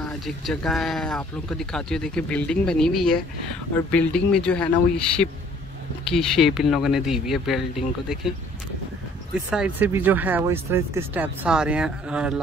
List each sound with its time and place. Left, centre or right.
0.0 s speech: centre
9.5 s speech: centre